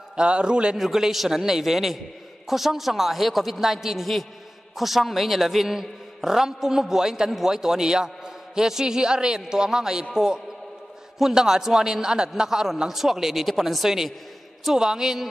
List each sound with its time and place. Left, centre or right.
0.1 s a man's voice: right
0.7 s a man's voice: centre